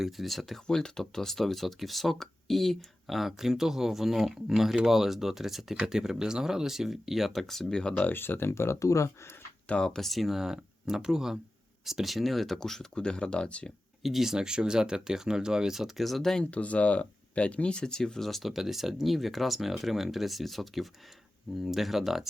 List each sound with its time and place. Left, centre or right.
0.0 s speech: centre
0.7 s speech: centre
5.7 s speech: centre
7.7 s speech: centre
8.1 s speech: left
10.0 s speech: centre
10.2 s speech: centre
12.5 s speech: centre
14.0 s speech: centre
14.4 s speech: centre
16.0 s speech: centre
16.4 s speech: left; by 22.3 s centre